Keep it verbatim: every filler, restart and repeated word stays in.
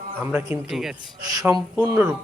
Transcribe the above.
আমরা কিন্তু সম্পূর্ণরূপে।